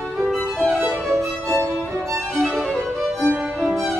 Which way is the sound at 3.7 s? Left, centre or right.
Centre.